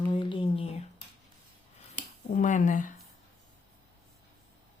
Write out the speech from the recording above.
Лінії у мене.